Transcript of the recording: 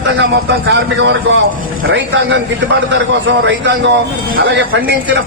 మొత్తం కార్మిక వర్గం, రైతాంగం గిట్టుబాటు ధర కోసం రైతాంగం, అలాగే పండించిన.